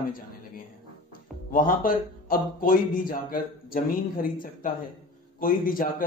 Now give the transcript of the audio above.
में जाने लगे हैं। वहां पर अब कोई भी जाकर जमीन खरीद सकता है, कोई भी जाकर।